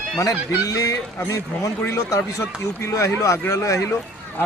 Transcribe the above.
মানে দিল্লী আমি ভ্ৰমণ কৰিলোঁ, তাৰপিছত UP লৈ আহিলোঁ, আগ্ৰালৈ আহিলোঁ।